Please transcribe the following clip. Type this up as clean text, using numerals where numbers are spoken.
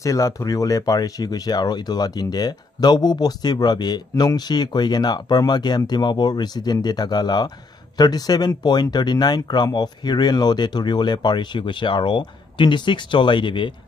La dhuribole parishe koishe aro etu la din te Tobu Bosti pra bi Nungshi koi kena Burma Camp Dimapur resident te thaka la 37.39 gram of heroin lote dhuribole parishe koishe aro 26 July te bi.